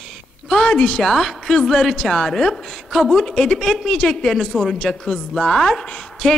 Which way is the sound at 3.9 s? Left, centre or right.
Left.